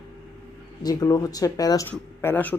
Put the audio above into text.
যেগুলো হচ্ছে প্যারাশুট।